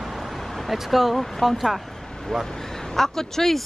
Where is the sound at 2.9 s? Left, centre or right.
Centre.